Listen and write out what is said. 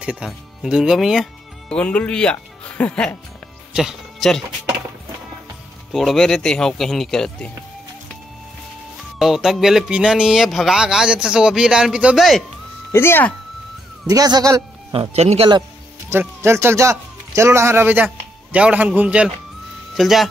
थे था। दुर्गा मैया, गोंडुल भैया। चल, चल। तोड़बे रे ते, हाँ, कहीं नहीं करते हैं। ओ तक बेले पीना नहीं है, भगा के आ जाथे सो अभी डान पीतो बे। इधर आ, दिखा सकल। हाँ, चल निकल अब। चल, चल, चल जा। चल ओड़हान रबे जा। जा ओड़हान घूम चल। चल जा।